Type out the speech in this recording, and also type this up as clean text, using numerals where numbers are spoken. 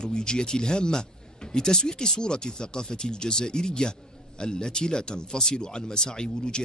الترويجية الهامة لتسويق صورة الثقافة الجزائرية التي لا تنفصل عن مساعي ولوج.